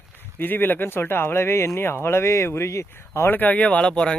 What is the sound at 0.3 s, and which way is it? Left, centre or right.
Speech, left.